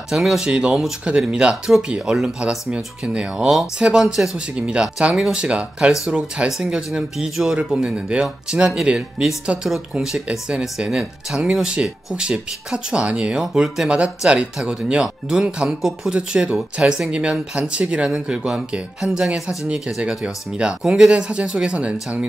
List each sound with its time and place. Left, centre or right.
0.1 s speech: centre
0.5 s speech: centre